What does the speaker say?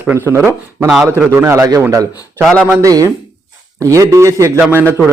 Friends ఉన్నారో మన ఆలోచన ధోరణి అలాగే ఉండాలి. చాలామంది ఏ డిఎస్సి ఎగ్జామ్ అయినా చూడండి.